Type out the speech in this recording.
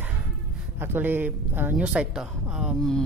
Actually, new site to.